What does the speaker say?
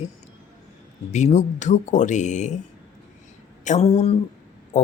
বিমুগ্ধ করে এমন।